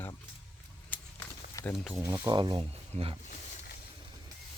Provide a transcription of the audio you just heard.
ครับ เต็มถุงแล้วก็เอาลงนะครับ